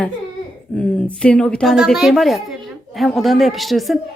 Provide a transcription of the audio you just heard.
Senin o bir tane Odama defterin var ya. yapıştırırım. Hem odana da yapıştırırsın.